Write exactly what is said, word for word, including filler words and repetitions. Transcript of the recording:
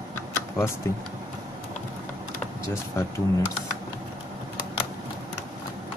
First thing, just for two minutes.